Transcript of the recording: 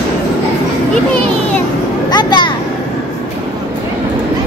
Yippee! Baba.